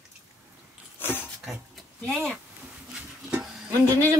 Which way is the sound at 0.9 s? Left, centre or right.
Left.